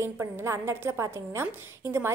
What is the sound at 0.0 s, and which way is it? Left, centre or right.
A woman's voice, right.